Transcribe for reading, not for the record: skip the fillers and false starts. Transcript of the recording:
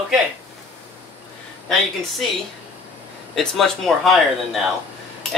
Okay, now you can see it's much more higher than now.